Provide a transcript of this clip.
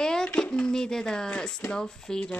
Didn't need a slow feeder.